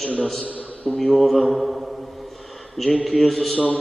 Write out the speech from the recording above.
Nas umiłował. Dzięki Jezusowi.